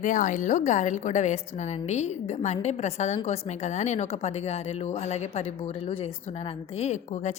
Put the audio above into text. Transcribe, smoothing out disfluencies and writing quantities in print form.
ఇదే ఆయిల్లో గారెలు కూడా వేస్తున్నానండి. అంటే ప్రసాదం కోసమే కదా, నేను ఒక 10 గారెలు అలాగే 10 బూరెలు చేస్తున్నాను అంతే, ఎక్కువగా.